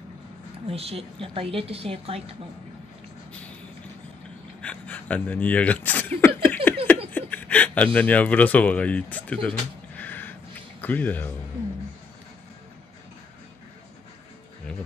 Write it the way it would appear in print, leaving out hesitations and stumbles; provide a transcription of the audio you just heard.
美味しい。やっぱ入れて正解、多分。あんなに嫌がってた。あんなに油そばがいいっつってたのに。びっくりだよ。うん。よか。